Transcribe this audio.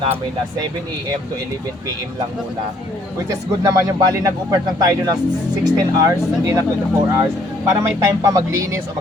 Namin na 7 a.m. to 11 p.m. lang muna. Which is good naman yung bali nag-operate lang tayo ng 16 hours, hindi na 24 hours. Para may time pa maglinis o.